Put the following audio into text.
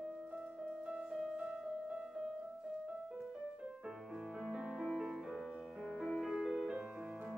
(no speech)